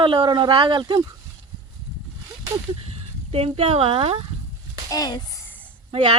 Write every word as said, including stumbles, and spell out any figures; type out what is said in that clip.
ఎవరైనా రాగలి తెంపు. తెంపావా? ఎస్. మరి.